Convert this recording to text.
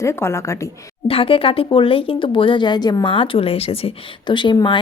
কলাকাঠি। ঢাকে কাঠি পড়লেই কিন্তু বোঝা যায় যে মা চলে এসেছে। তো সেই মা।